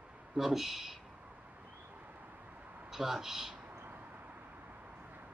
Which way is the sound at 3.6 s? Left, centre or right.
Right.